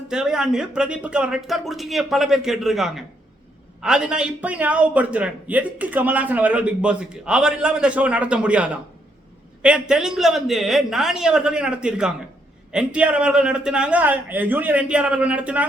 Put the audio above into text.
தேவையான்னு பிரதீப்புக்கு அவர் red card கொடுக்க பல பேர் கேட்டிருக்காங்க. அது நான் இப்ப ஞாபகப்படுத்துறேன். எதுக்கு கமல்ஹாசன் அவர்கள் பிக் பாஸுக்கு? அவர் இல்லாம இந்த ஷோ நடத்த முடியாதான்? ஏன் தெலுங்குல வந்து நானி அவர்களையும் நடத்தியிருக்காங்க, என்டிஆர் அவர்கள் நடத்தினாங்க, ஜூனியர் என்டிஆர் அவர்கள் நடத்தினாங்க.